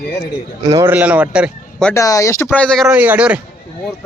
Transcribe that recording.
ನೋಡ್ರಿಲ್ಲ ನಾ ಒಟ್ಟ ರೀ. ಒಟ್ಟ ಎಷ್ಟು ಪ್ರೈಸ್ ಆಗ್ಯಾರ ಈಗ ಗಾಡಿ ರೀ?